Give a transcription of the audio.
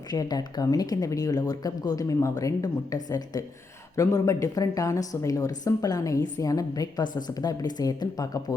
.com. இன்றைக்கி இந்த வீடியோவில் ஒரு கப் கோதுமை மாவு 2 முட்டை சேர்த்து ரொம்ப ரொம்ப டிஃப்ரெண்ட்டான சுவையில் ஒரு சிம்பிளான ஈஸியான பிரேக்ஃபாஸ்ட் ரெசிபி தான் எப்படி செய்யறதுன்னு பார்க்க போகிறோம்.